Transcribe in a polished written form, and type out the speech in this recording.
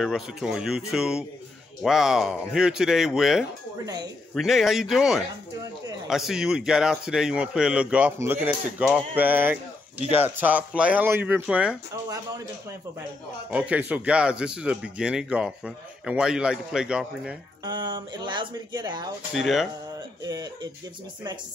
Russell 2 on YouTube. Wow, I'm here today with Renee. Renee, how you doing? I'm doing good. I see you got out today. You want to play a little golf. I'm looking at your golf bag. You got Top Flight. How long you been playing? Oh, I've only been playing for about a year. Okay, so guys, this is a beginning golfer. And why you like to play golf, Renee? It allows me to get out. See there? It gives me some exercise.